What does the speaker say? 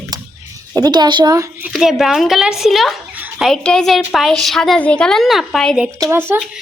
এদিকে আসো। এই যে ব্রাউন কালার ছিল, আর একটা এই যে পায়ে সাদা যে কালার না, পায়ে দেখতে পাচ্ছ।